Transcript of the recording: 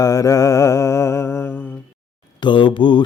তব।